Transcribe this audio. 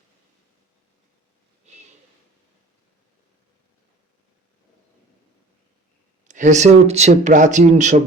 হেসে উঠছে প্রাচীন।